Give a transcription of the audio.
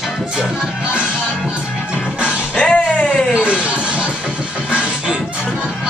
Let's go. Hey! Let's get it.